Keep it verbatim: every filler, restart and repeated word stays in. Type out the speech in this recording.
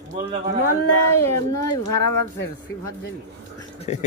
মরলে এমনি ভাড়া বাসের সিফাত দেবি।